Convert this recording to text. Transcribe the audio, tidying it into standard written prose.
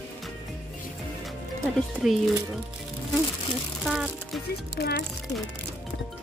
That is €3. Let's start. This is plastic.